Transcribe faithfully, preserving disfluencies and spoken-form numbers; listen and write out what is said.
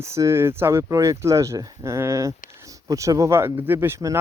Cały projekt leży. Potrzebowa- gdybyśmy